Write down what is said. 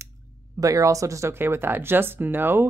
But you're also just okay with that. Just know